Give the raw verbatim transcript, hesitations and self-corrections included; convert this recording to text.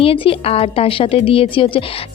নিয়েছি, আর তার সাথে দিয়েছি হচ্ছে।